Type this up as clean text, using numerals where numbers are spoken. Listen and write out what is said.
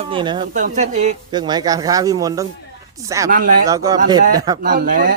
นี่นะครับ เติมเส้นอีก เครื่องหมายการค้าพี่มนต์ต้องแซ่บ นั่นแหละ แล้วก็เผ็ดนะครับ นั่นแหละ